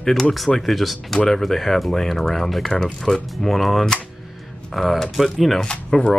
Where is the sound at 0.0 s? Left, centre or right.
Centre.